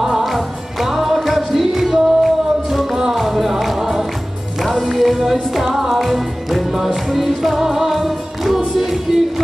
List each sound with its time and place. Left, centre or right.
0.2 s music: centre